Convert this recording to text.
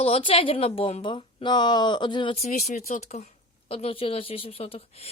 Оце ядерна бомба на 1,28%. 1,28.